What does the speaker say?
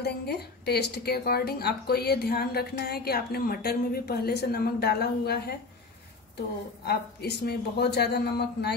देंगे टेस्ट के अकॉर्डिंग। आपको ये ध्यान रखना है कि आपने मटर में भी पहले से नमक डाला हुआ है, तो आप इसमें बहुत ज़्यादा नमक ना।